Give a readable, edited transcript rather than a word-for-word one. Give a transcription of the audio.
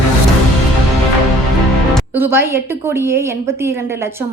ரூபாய் 8 கோடியே 82 லட்சம்.